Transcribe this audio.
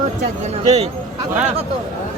কে?